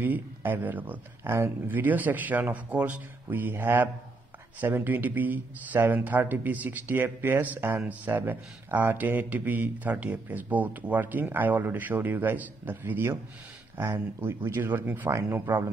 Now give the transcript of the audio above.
Available. And video section, of course, we have 720p, 730p 60 fps and 1080p 30 fps, both working. I already showed you guys the video, and which is working fine, no problem.